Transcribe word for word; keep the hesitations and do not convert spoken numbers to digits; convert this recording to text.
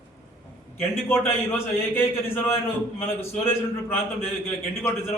గండికోట ఈరోజు ఏకైక రిజర్వాయర్ మనకు స్టోరేజ్ ఉన్న ప్రాంతం గండికోట రిజర్వాయర్.